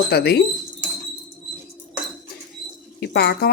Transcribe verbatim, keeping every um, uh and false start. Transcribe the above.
అవుతుంది. ఈ పాకం.